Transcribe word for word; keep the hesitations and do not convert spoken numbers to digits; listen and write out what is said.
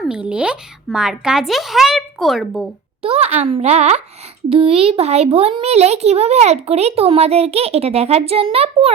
মিলে মার কাজে হেল্প করব। তো আমরা দুই ভাই বোন মিলে কিভাবে হেল্প করি, তোমাদেরকে এটা দেখার জন্য।